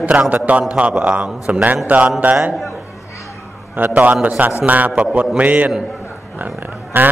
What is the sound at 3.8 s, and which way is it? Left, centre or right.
Mantra, right.